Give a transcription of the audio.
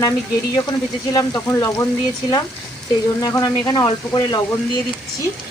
আমি গেরি যখন ভেজেছিলাম তখন লবণ দিয়েছিলাম, সেই জন্য এখন আমি এখানে অল্প করে লবণ দিয়ে দিচ্ছি।